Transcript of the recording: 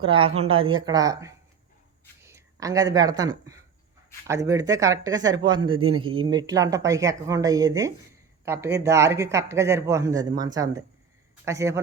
రాకుండా అది ఇక్కడ అంగ అది పెడతాను. అది పెడితే కరెక్ట్గా సరిపోతుంది దీనికి. ఈ మెట్లు అంట పైకి ఎక్కకుండా అయ్యేది కరెక్ట్గా దారికి కరెక్ట్గా సరిపోతుంది అది మంచాంది. కాసేపు.